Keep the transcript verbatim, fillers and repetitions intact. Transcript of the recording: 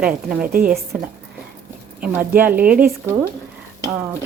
ప్రయత్నం అయితే చేస్తున్నా. ఈ మధ్య లేడీస్కు.